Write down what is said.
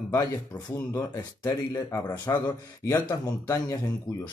Valles profundos, estériles, abrasados y altas montañas en cuyo